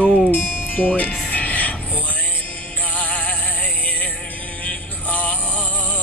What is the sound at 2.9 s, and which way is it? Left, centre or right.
Music, left.